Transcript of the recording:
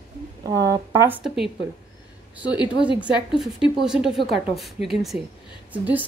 pass the paper. So it was exact to 50% of your cutoff, you can say. So this